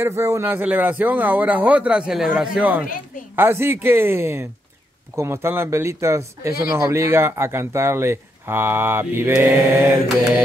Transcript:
Fue una celebración, ahora es otra celebración. Así que, como están las velitas, eso nos obliga a cantarle Happy Birthday.